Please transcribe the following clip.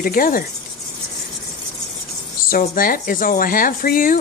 Together. So that is all I have for you.